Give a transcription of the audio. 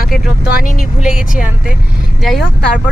মাকে ড্রপ তো আনিনি, ভুলে গেছি আনতে। যাই হোক, তারপর।